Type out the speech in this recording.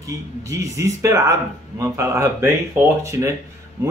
Desesperado, uma palavra bem forte, né?